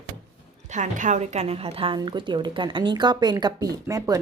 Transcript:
ทานข้าวด้วยกันนะคะ ทานก๋วยเตี๋ยวด้วยกัน อันนี้ก็เป็นกะปิแม่เปิด